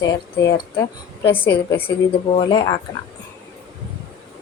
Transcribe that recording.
ചേർത്ത് ചേർത്ത് പ്രസ് ചെയ്ത് പ്രസ് ചെയ്ത് ഇതുപോലെ ആക്കണം.